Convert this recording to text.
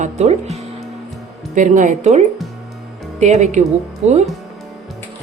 தூள், பெருங்காயத்தூள், தேவைக்கு உப்பு.